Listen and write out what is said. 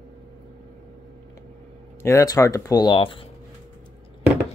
Yeah, that's hard to pull off.